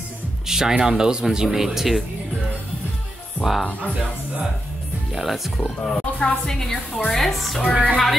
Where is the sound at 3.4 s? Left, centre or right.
Centre.